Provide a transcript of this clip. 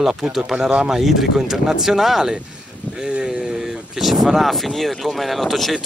Appunto il panorama idrico internazionale che ci farà finire come nell'Ottocento.